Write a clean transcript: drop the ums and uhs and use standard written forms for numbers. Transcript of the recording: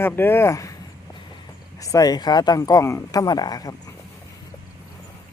ครับเด้อ ใส่ขาตั้งกล้องธรรมดาครับ